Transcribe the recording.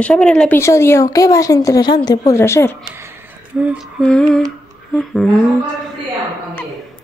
A ver el episodio, qué más interesante podrá ser.